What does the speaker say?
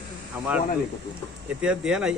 আমাৰ এতিয়া দিয়া নাই।